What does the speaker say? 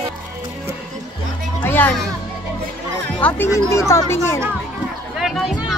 Ayan. Ah, tingin dito, tingin.